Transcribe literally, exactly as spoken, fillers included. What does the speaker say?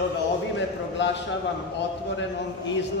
Ovime proglašavam otvorenom izložbu.